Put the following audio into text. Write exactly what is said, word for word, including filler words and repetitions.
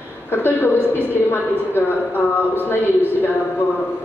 Как только вы списки ремаркетинга а, установили у себя в